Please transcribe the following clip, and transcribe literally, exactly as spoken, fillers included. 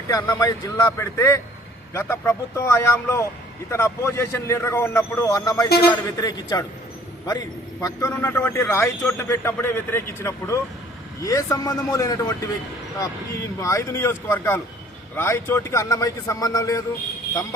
అన్నమయ్య జిల్లా పెడితే గత ప్రభుత్వం హయాంలో ఇతను అపోజిషన్ లీడర్గా ఉన్నప్పుడు అన్నమయ్య జిల్లాను వ్యతిరేకించాడు. మరి పక్కనున్నటువంటి రాయచోటిని పెట్టినప్పుడే వ్యతిరేకించినప్పుడు ఏ సంబంధము లేనటువంటి వ్యక్తి, ఆ, ఈ ఐదు నియోజకవర్గాలు రాయచోటికి అన్నమయ్యకి సంబంధం లేదు.